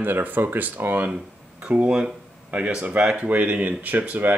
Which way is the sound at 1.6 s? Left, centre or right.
Right.